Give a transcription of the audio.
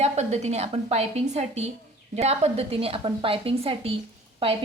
ज्या पद्धतीने आपण पायपिंगसाठी.